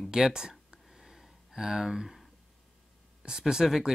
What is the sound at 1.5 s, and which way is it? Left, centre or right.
Speech, centre.